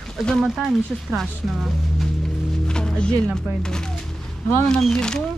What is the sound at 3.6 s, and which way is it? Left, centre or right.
Speech, centre.